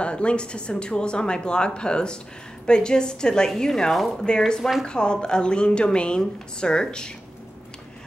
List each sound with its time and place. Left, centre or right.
0.0 s a woman's voice: left; by 4.0 s centre
4.6 s speech: centre
4.8 s a woman's voice: left